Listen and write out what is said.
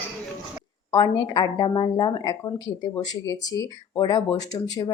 অনেক আড্ডা মারলাম, এখন খেতে বসে গেছি। ওরা বৈষ্ণব সেবা।